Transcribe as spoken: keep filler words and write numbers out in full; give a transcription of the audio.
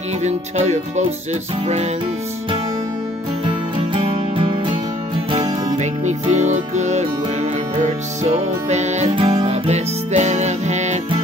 Even tell your closest friends. You make me feel good when I hurt so bad. The best that I've had.